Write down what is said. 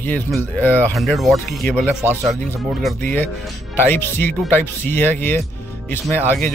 ये इसमें 100 वाट्स की केबल है, fast charging support करती है, type C to type C है ये। इसमें आगे।